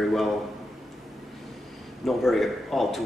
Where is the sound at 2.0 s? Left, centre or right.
Centre.